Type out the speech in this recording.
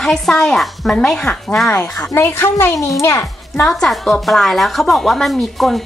ให้ไส้อ่ะมันไม่หักง่ายค่ะ ในข้างในนี้เนี่ยนอกจากตัวปลายแล้วเขาบอกว่ามันมีกล